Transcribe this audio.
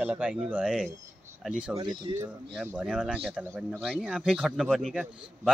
पाइने भए अलि सहुलियत हुन्थ्यो। यहाँ भनेवाला केतालाई पनि नपाइने, आफै खट्नु पर्ने क्या।